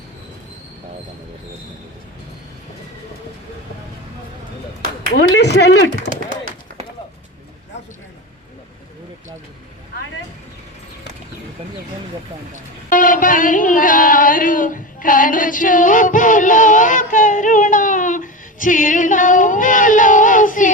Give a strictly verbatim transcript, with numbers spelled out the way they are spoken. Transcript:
Only salute. బంగారు కనుచూపులో కరుణ, చిరునవ్వులో.